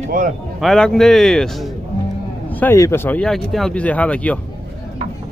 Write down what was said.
Bora. Vai lá com Deus. Isso aí, pessoal. E aqui tem umas bezerradas aqui, ó.